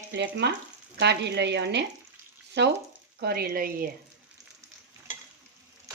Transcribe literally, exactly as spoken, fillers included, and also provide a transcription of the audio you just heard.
પ્લેટમાં કાઢી લઈએ અને સર્વ કરી લઈએ.